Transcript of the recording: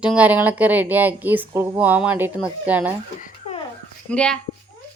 കാര്യങ്ങളൊക്കെ റെഡിയാക്കി സ്കൂളിൽ പോകാൻ വേണ്ടിയിട്ട് നിൽക്കുകയാണ്. എന്തിയാ?